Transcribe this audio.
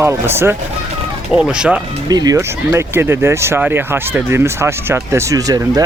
Algısı oluşabiliyor. Mekke'de de Şari Haç dediğimiz Haç Caddesi üzerinde.